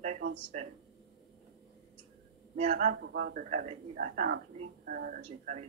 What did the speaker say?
Ont disparu. Mais avant de pouvoir de travailler à temps plein, j'ai travaillé.